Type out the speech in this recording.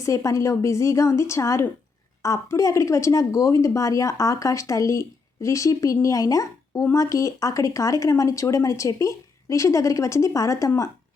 పనిలో బిజీగా ఉంది చారు. అప్పుడే అక్కడికి వచ్చిన గోవింద్ భార్య, ఆకాష్ తల్లి, రిషి పిన్ని అయిన ఉమాకి అక్కడి కార్యక్రమాన్ని చూడమని చెప్పి రిషి దగ్గరికి వచ్చింది పార్వతమ్మ.